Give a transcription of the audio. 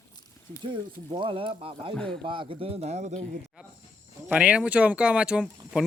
ชื่อสุบอแล้วบาบายเลยบาก็เดินไหนก็เดิน ตอนนี้ท่านผู้ชมก็มาชมผล